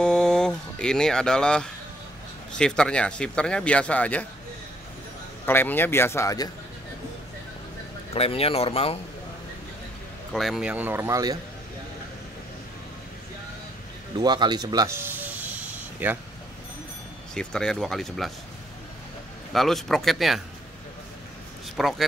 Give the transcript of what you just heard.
Ini adalah shifternya. Shifternya biasa aja, klemnya biasa aja, klemnya normal, klem yang normal ya, 2x11 ya, shifternya 2x11. Lalu sprocketnya, sprocket.